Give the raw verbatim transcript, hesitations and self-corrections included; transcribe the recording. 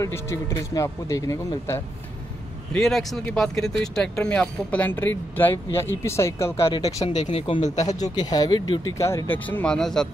Distributor इसमें आपको देखने को मिलता है। रियर एक्सल की बात करें तो इस ट्रैक्टर में आपको प्लानेटरी ड्राइव या E P cycle का रिडक्शन देखने को मिलता है, जो कि हैवी ड्यूटी का रिडक्शन माना जाता है।